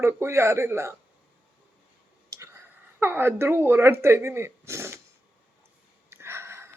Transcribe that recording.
ನೋಡೋಕ್ಕೂ ಯಾರಿಲ್ಲ. ಆದರೂ ಹೋರಾಡ್ತಾ ಇದ್ದೀನಿ.